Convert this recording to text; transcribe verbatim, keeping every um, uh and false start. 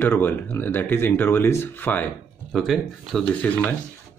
Interval, that is interval is five. Okay, so this is my.